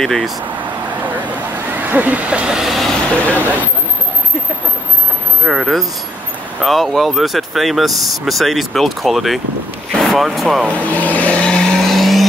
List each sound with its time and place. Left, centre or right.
0.0 s speech: centre
1.8 s speech: right
2.5 s speech: centre
5.4 s speech: centre
10.6 s vehicle: centre